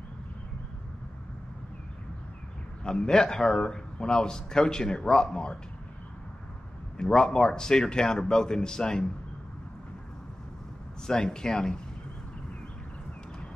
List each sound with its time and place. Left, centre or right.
2.8 s speech: centre
7.0 s speech: centre
11.1 s speech: centre